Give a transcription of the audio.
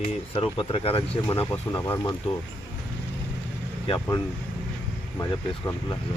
मी सर्व पत्रकारांचे मनापासून आभार मानतो की आपण माझ्या प्रेस कॉन्फरन्सला हजर.